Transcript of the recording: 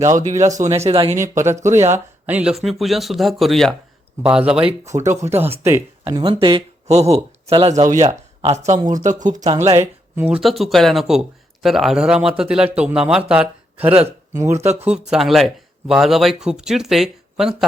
गावदेवीला सोन्याचे दागिने परत करूया आणि लक्ष्मीपूजन सुद्धा करूया. बाजाबाई खोटं खोटं हसते आणि म्हणते, हो हो, चला जाऊया, आजचा मुहूर्त खूप चांगला आहे, मुहूर्त चुकायला नको. तर आढळराव मात्र तिला टोमणा मारतात, खरंच मुहूर्त खूप चांगला आहे. बाजाबाई खूप चिडते पण.